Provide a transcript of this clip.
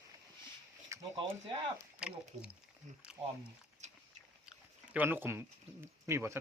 นกเขามันแซ่บกับนกขุม อ้อม แต่ว่านกขุมมีบ่